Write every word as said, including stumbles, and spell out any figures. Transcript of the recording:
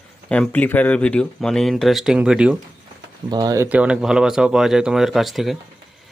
অ্যাম্পলিফায়ারের video, মানে interesting video, বা এতে অনেক ভালোবাসাও পাওয়া যায় তোমাদের কাছ থেকে।